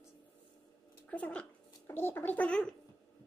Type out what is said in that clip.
Kusawara. Paborito ng.